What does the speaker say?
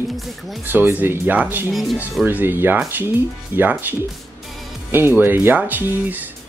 So is it Yacheeze or is it Yachi? Yachi? Anyway, Yacheeze.